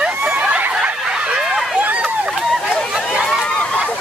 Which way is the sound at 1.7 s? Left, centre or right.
Right.